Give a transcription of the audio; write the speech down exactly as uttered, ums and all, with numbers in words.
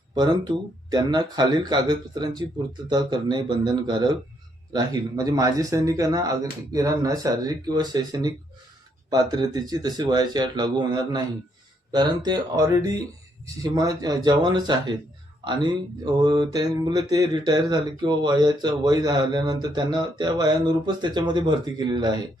परंतु त्यांना खालील कागदपत्रांची पूर्तता करणे बंधनकारक राहील. म्हणजे माजी सैनिकांना, अग्निवीरांना शारीरिक किंवा शैक्षणिक पात्रतेची तसे वयाची अट लागू होणार नाही, कारण ते ऑलरेडी सीमा जवानच आहेत आणि त्यामुळे ते रिटायर झाले किंवा वयाचं वय झाल्यानंतर त्यांना त्या वयानुरूपच त्याच्यामध्ये भरती केलेलं आहे.